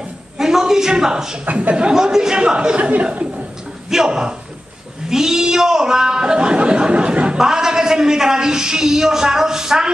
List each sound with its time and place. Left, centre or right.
0.4 s a woman's voice: centre
1.4 s speech: right
1.9 s speech: centre
3.9 s speech: centre
7.3 s a woman's voice: centre